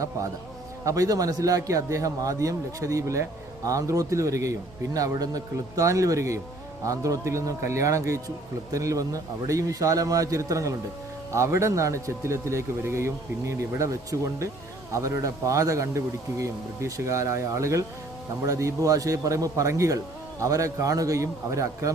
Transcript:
പാത. അപ്പോൾ ഇത് മനസ്സിലാക്കി അദ്ദേഹം ആദ്യം ലക്ഷദ്വീപിലെ ആന്ത്രോത്തിൽ വരികയും പിന്നെ അവിടുന്ന് കിളുത്താനിൽ വരികയും ആന്ത്രോത്തിൽ നിന്നും കല്യാണം കഴിച്ചു. കിളുത്തനിൽ വന്ന് അവിടെയും വിശാലമായ ചരിത്രങ്ങളുണ്ട്. അവിടെ നിന്നാണ് ചെത്തിലത്തിലേക്ക് വരികയും പിന്നീട് ഇവിടെ വെച്ചുകൊണ്ട് അവരുടെ പാത കണ്ടുപിടിക്കുകയും ബ്രിട്ടീഷുകാരായ ആളുകൾ, നമ്മുടെ ദ്വീപ് ഭാഷയെ പറയുമ്പോൾ പറങ്കികൾ, അവരെ കാണുകയും അവരെ.